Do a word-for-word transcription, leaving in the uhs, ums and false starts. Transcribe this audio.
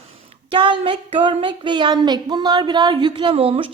Gelmek, görmek ve yenmek, bunlar birer yüklem olmuş.